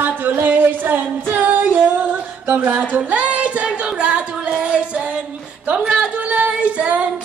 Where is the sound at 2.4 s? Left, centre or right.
Right.